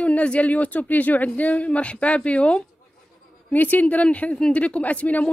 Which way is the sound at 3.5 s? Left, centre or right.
Left.